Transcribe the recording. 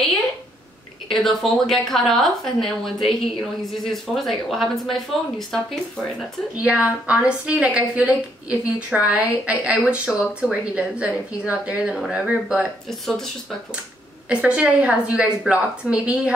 Pay it, the phone will get cut off, and then one day he, you know, he's using his phone. He's like, what happened to my phone? You stop paying for it, and that's it. Yeah, honestly, like, I feel like if you try, I would show up to where he lives, and if he's not there, then whatever, but it's so disrespectful. Especially that he has you guys blocked. Maybe he